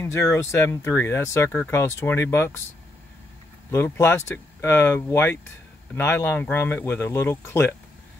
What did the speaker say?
073. That sucker costs 20 bucks. Little plastic white nylon grommet with a little clip.